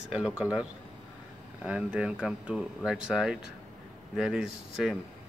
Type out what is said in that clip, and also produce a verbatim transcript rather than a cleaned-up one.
Yellow color, and then come to right side, there is same.